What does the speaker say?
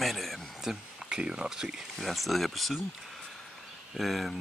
Men den kan I jo nok se et eller andet sted her på siden.